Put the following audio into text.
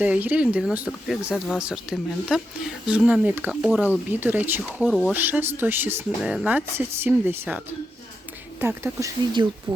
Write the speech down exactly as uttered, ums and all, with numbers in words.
дев'ять гривень дев'яносто копійок за два асортимента. Зубна нитка Oral-B, до речі, хороша, сто шістнадцять сімдесят. Так, також відділ.